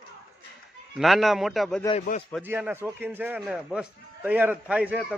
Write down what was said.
નાના મોટા બધાય બસ ભજીયાના શોખીન છે અને બસ તૈયાર જ થાય છે.